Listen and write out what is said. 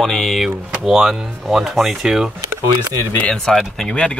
121, 122, but we just needed to be inside the thing. We had to